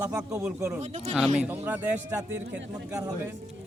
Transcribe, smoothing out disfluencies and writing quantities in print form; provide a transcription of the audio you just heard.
আল্লাহ পাক কবুল করুন। আমিন। তোমরা দেশ জাতির খেদমতগার হবে।